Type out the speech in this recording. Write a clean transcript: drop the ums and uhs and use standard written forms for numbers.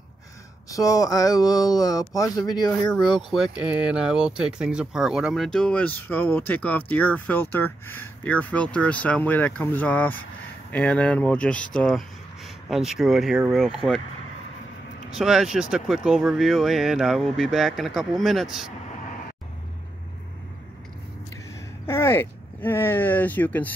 So I will pause the video here real quick and I will take things apart. What I'm going to do is we'll take off the air filter assembly that comes off, and then we'll just unscrew it here real quick. So that's just a quick overview, and I will be back in a couple of minutes. Alright, as you can